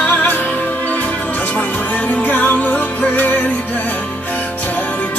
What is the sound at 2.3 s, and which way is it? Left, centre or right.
Music, left.